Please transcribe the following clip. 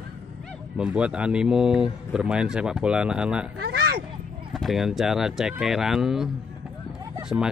Membuat animo bermain sepak bola anak-anak dengan cara cekeran.